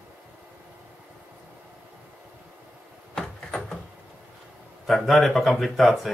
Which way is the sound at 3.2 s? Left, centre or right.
Centre.